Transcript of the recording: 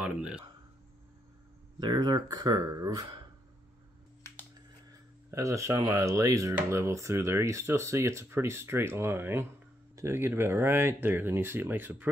Bottom this. There's our curve. As I shine my laser level through there, you still see it's a pretty straight line. Till you get about right there, then you see it makes a pretty